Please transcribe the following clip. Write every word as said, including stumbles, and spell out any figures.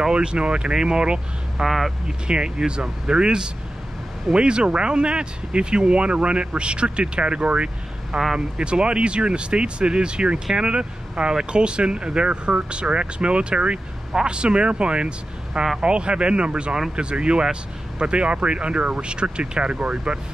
dollars, you know, like an A model, uh, you can't use them. There is ways around that if you want to run it restricted category. Um, it's a lot easier in the States than it is here in Canada. Uh, like Coulson, their Hercs are ex-military, awesome airplanes, uh, all have N numbers on them because they're U S, but they operate under a restricted category. But